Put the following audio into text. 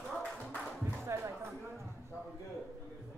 That was good.